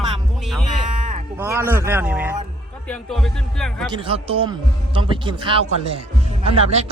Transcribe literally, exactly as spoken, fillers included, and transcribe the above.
หม่ำพรุ่งนี้ค่ะ บ่เลิกแล้วนี่แม่ ก็เตรียมตัวไปขึ้นเครื่องครับ ไปกินข้าวต้ม ต้องไปกินข้าวก่อนแหละ อันดับแรก